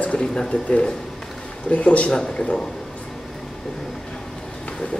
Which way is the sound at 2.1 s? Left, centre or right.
Left.